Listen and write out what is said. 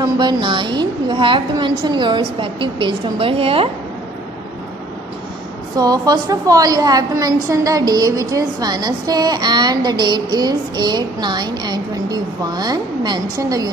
Number 9, you have to mention your respective page number here. So first of all, you have to mention the day, which is Wednesday, and the date is 8, 9 and 21. Mention the